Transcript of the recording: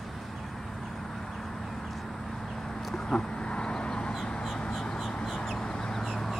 Huh.